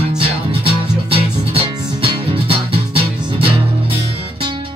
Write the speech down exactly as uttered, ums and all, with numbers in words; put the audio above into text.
Charming as your face once you get pockets finished done.